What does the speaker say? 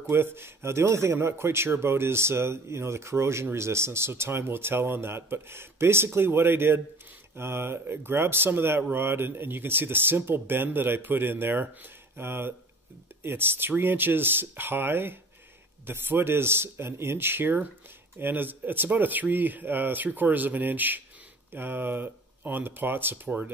With. The only thing I'm not quite sure about is the corrosion resistance, so time will tell on that. But basically what I did, grab some of that rod, and you can see the simple bend that I put in there. It's 3 inches high. The foot is an inch here, and it's about a 3/4 of an inch on the pot support.